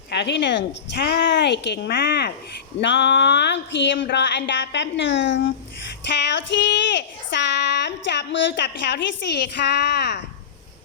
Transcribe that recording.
แถวที่หนึ่งใช่เก่งมาก น้องพิมพ์รออันดาแป๊บหนึ่ง แถวที่สามจับมือกับแถวที่สี่ค่ะ